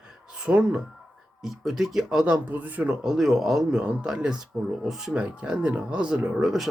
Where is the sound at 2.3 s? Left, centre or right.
Right.